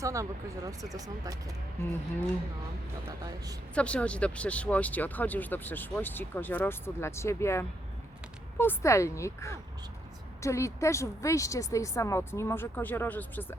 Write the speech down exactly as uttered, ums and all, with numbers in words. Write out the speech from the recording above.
Bo koziorożce to są takie. Mhm. No, dobra, dajesz. Co przychodzi do przeszłości, odchodzi już do przeszłości, koziorożcu dla Ciebie pustelnik, czyli też wyjście z tej samotni. Może koziorożec przez